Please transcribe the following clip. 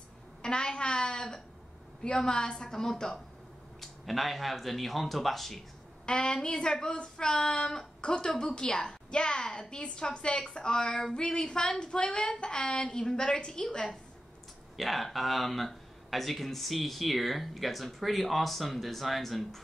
And I have Ryoma Sakamoto. And I have the Nihontobashi. And these are both from Kotobukiya. Yeah, these chopsticks are really fun to play with and even better to eat with. Yeah, as you can see here, you got some pretty awesome designs and